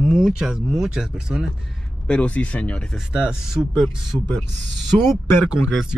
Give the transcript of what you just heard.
Muchas, muchas personas. Pero sí, señores, está súper, súper, súper congestionado.